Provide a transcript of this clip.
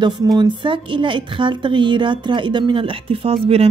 مون ساك إلى إدخال تغييرات رائدة من الاحتفاظ.